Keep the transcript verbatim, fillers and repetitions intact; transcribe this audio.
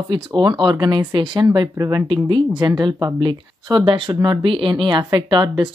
Of its own organization by preventing the general public. So there should not be any affect or